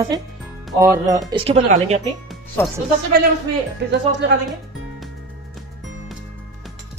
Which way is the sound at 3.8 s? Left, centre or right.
Right.